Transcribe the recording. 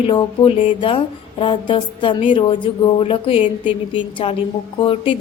లోపు లేదా రథసప్తమి రోజు గోవులకు ఏం తినిపించాలి? ముక్కోటి.